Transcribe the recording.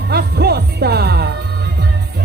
Acosta.